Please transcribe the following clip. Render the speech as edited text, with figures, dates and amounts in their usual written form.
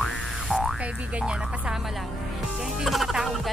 Kaibigan niya, napasama lang. Ganito yung mga taong.